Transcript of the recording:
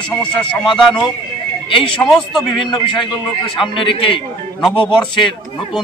সমস্যার সমাধান হোক, এই সমস্ত বিভিন্ন বিষয়গুলোকে সামনে রেখে নববর্ষের নতুন।